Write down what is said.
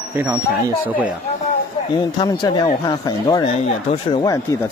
非常便宜实惠啊。因为他们这边我看很多人也都是外地的。